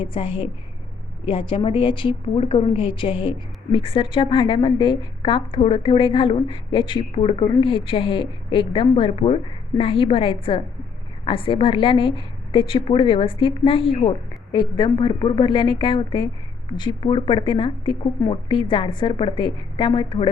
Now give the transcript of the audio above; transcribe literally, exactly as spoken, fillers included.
आहे. याच्यामध्ये याची पूड करून घ्यायची आहे. मिक्सरच्या भांड्यामध्ये काप थोडं थोडे घालून याची पूड करून घ्यायची आहे. एकदम भरपूर नाही भरायचं, असे भरल्याने त्याची पूड व्यवस्थित नाही होत. एकदम भरपूर भरल्याने काय होते, जी पूड पडते ना ती खूप मोठी जाडसर पडते, त्यामुळे थोडं.